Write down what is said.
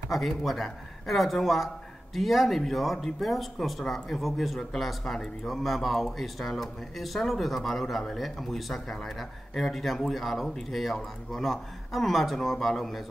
Okay, what အဲ့တော့ကျွန်တော်ကဒီကနေပြီးတော့ဒီ parent constructor invoke ဆိုတဲ့ class ကနေပြီးတော့ member ကို extend လုပ်မယ်။ Extend လုပ်တယ်ဆိုတာဘာလုပ်တာပဲလဲအမွေဆက်ခံလိုက်တာ။အဲ့တော့ဒီတန်ဖိုးတွေအားလုံးဒီထဲရောက်လာပြီပေါ့နော်။အဲ့မှာမှကျွန်တော်ကဘာလုပ်မလဲဆို